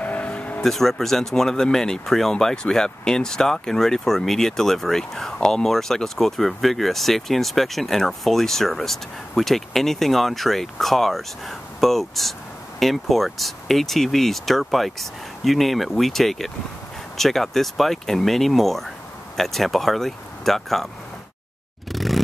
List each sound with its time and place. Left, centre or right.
0.0 s vehicle: left
0.6 s speech: centre
21.9 s vehicle: centre